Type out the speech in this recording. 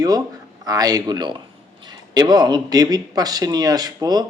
আয়গুলো এবং ডেবিট পাশে নিয়ে আসবো।